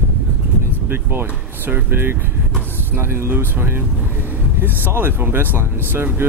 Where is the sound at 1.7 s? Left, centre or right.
Right.